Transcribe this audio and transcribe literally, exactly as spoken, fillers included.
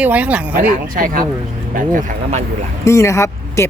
ไว้ข้างหลังครับพี่ หลังใช่ครับ โอ้โห แบตกับถังน้ำมันอยู่หลัง นี่นะครับ เก็บ